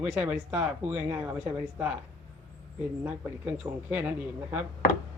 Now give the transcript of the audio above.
ไม่ใช่บาริสต้าพูดง่ายๆว่าไม่ใช่บาริสต้า เป็นนักประดิษฐ์เครื่องชงแค่นั้นเองนะครับ